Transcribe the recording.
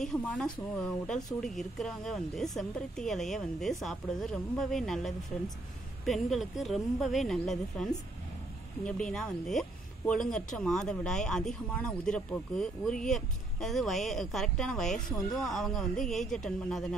அதிகமான உடல் சூடு இருக்கிறவங்க வந்து செம்பருத்தி இலையை வந்து சாப்பிடுறது ரொம்பவே நல்லது ஃப்ரெண்ட்ஸ். பெண்களுக்கு ரொம்பவே நல்லது ஃப்ரெண்ட்ஸ். எப்படின்னா வந்து ஒழுங்கற்ற மாதவிடாய், அதிகமான உதிரப்போக்கு, உரிய அதாவது கரெக்டான வயசு வந்து அவங்க வந்து ஏஜ் அட்டன் பண்ணாத.